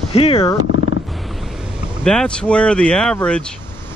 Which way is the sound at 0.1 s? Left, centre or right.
Left.